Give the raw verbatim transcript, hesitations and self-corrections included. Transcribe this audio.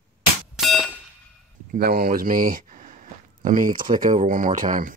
That one was me. Let me click over one more time.